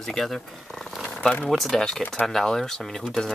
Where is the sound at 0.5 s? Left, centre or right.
Centre.